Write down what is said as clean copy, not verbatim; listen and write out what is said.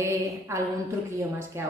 Algún truquillo más que hago.